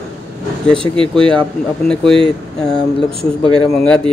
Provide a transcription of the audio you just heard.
जैसे कि कोई आप अपने कोई मतलब शूज़ वगैरह मंगा दिया।